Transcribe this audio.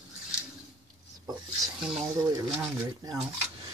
It's about the same all the way around right now.